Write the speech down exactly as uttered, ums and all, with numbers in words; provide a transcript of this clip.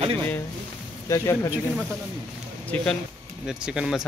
लिए हैं। क्या क्या खरीदे चिकन चिकन हैं? मसाला नहीं है। चिकन, इधर चिकन मसाला।